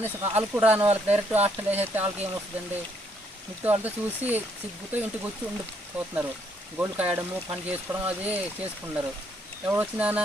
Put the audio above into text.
వాళ్ళు కూడా రాని వాళ్ళకి డైరెక్ట్ హాస్టల్ వేసేస్తే వాళ్ళకి ఏమొస్తుందండి? మిగతా వాళ్ళతో చూసి సిగ్గుతో ఇంటికి వచ్చి ఉండిపోతున్నారు. గోళ్ళు కాయడము, పని చేసుకోవడం అది చేసుకున్నారు. ఎవరు వచ్చినా.